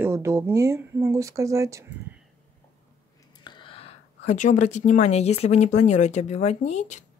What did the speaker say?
Удобнее, могу сказать. Хочу обратить внимание, если вы не планируете обвивать нить,